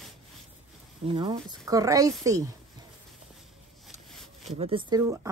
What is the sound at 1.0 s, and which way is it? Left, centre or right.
Speech, centre.